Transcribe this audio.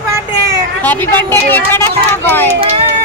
Happy birthday cake কাটার সময় কয়।